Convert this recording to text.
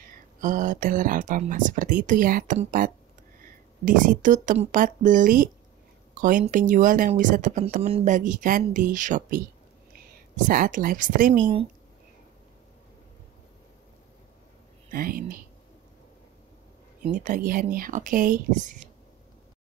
Teller Alfamart. Seperti itu ya, tempat di situ tempat beli koin penjual yang bisa teman-teman bagikan di Shopee saat live streaming. Nah, ini tagihannya. Oke.